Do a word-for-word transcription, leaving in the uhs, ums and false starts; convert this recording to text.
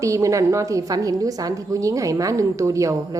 ตีมื้อนั้นเนาะที่ฝันเห็นอยู่ศาลที่ผู้หญิงให้มาหนึ่งตัวเดียวแล้ว